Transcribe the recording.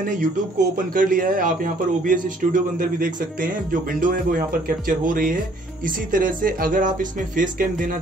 मैंने YouTube को open कर लिया है। आप यहाँ पर OBS studio के अंदर भी देख सकते हैं जो विंडो है वो यहाँ पर कैप्चर हो रही है। इसी तरह से अगर आप इसमें फेस कैम देना